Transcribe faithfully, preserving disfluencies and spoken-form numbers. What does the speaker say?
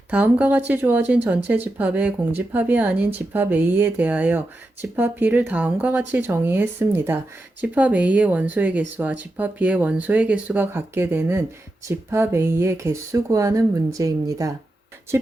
다음과 같이 주어진 전체 집합의 공집합이 아닌 집합 A에 대하여 집합 B를 다음과 같이 정의했습니다. 집합 A의 원소의 개수와 집합 B의 원소의 개수가 같게 되는 집합 A의 개수 구하는 문제입니다.